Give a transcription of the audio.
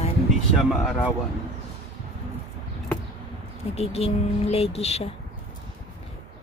Hindi siya maarawan. Nagiging leggy siya.